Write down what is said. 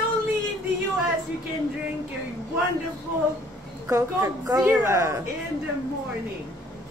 Only in the US you can drink a wonderful Coke Zero in the morning.